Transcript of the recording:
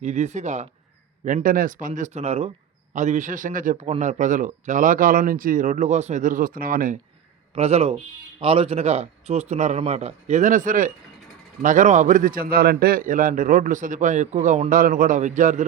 ఈ దిశగా వెంటనే స్పందిస్తున్నారు. అది విశేషంగా చెప్పుకుంటున్నారు ప్రజలు. చాలా కాలం నుంచి రోడ్ల కోసం ఎదురు చూస్తున్నామని ప్రజలు ఆలోచనగా చూస్తున్నారన్నమాట. ఏదైనా సరే నగరం అభివృద్ధి చెందాలంటే ఇలాంటి రోడ్లు సదుపాయం ఎక్కువగా ఉండాలని కూడా విద్యార్థులు.